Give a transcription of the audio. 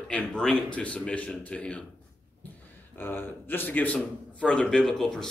and bring it to submission to Him. Just to give some further biblical